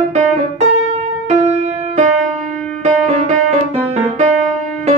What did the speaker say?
(no speech)